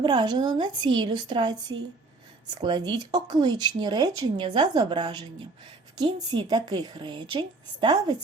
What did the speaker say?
Зображено на цій ілюстрації? Складіть окличні речення за зображенням. В кінці таких речень ставиться.